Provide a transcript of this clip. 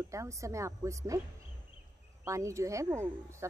होता है उस समय आपको इसमें पानी जो है वो।